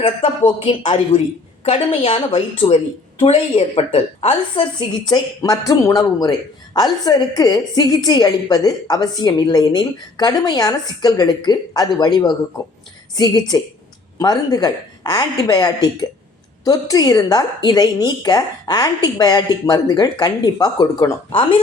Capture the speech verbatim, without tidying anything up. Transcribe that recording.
இரத்தப்போக்கின் அறிகுறி கடுமையான வயிற்றுவலி, துளை ஏற்பட்டல். அல்சர் சிகிச்சை மற்றும் உணவு முறை. அல்சருக்கு சிகிச்சை அளிப்பது அவசியம் இல்லையெனில் கடுமையான சிக்கல்களுக்கு அது வழிவகுக்கும். சிகிச்சை மருந்துகள், ஆன்டிபயாட்டிக். தொற்று இருந்தால் இதை நீக்க ஆன்டிபயாட்டிக் மருந்துகள் கண்டிப்பாக கொடுக்கணும். அமில.